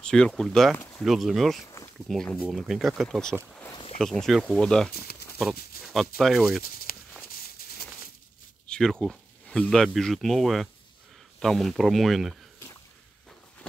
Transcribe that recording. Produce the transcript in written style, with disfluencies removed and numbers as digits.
Сверху льда, лед замерз. Тут можно было на коньках кататься. Сейчас он сверху вода оттаивает. Сверху льда бежит новая. Там он промоины.